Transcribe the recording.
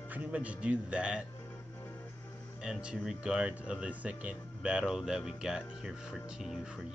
Pretty much do that, and to regards of the second battle that we got here for you.